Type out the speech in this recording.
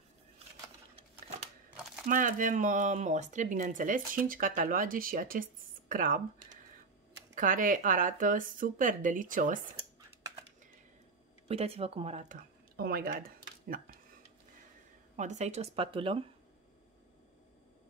Mai avem mostre, bineînțeles, 5 cataloage și acest scrub care arată super delicios. Uitați-vă cum arată. Oh my god. No. Am adus aici o spatulă.